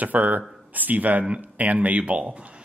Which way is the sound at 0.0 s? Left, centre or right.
Right.